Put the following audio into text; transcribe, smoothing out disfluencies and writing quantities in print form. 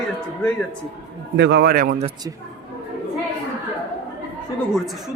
যাচ্ছি, ঘুরেই যাচ্ছি। দেখো আবার এমন যাচ্ছে, শুধু ঘুরছি, শুধু।